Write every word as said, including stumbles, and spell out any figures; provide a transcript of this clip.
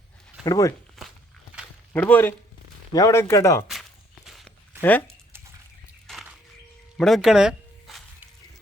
ഇങ്ങോട്ട് പോര്, ഇങ്ങോട്ട് പോര്. ഞാൻ ഇവിടെ നിൽക്കട്ടോ. ഏ, ഇവിടെ നിൽക്കണേ.